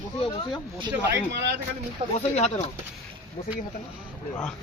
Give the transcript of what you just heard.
বসে যাও, বসে যাও, বসে গিয়ে হাতে নাও, বসে গিয়ে হাতে নাও।